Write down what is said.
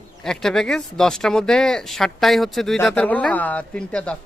একটা প্যাকেজ 10টার মধ্যে 7টাই হচ্ছে দুই দাঁতের বললেন, আর তিনটা দাঁত।